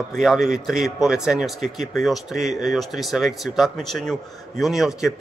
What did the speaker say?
Prijavili tri, pored seniorske ekipe, još tri selekcije u takmičenju, juniorke.